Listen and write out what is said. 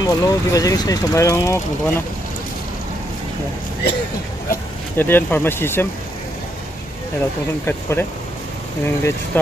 Walo 2 bajini sai somairango kongtokana. Ia ian pharmacy-chim. Ia da·tongtong katpore. Ian chuta.